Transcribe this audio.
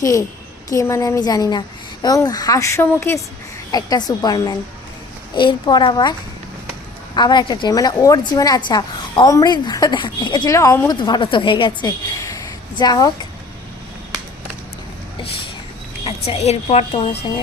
কে কে মানে আমি জানি না, এবং হাস্যমুখী একটা সুপারম্যান। এরপর আবার আবার একটা ট্রেন, মানে ওর জীবনে, আচ্ছা অমৃত ভারত দেখাতে গেছিলো, অমৃত ভারত হয়ে গেছে। যা হোক, আচ্ছা এরপর তোমার সঙ্গে।